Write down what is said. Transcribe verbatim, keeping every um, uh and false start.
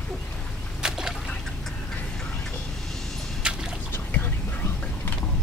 It's a gigantic croc.